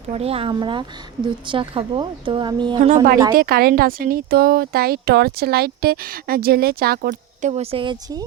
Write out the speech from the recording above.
পরে আমরা দুধ চা খাবো। তো আমি এখনও বাড়িতে কারেন্ট আসেনি, তো তাই টর্চ লাইট জেলে চা করতে বসে গেছি।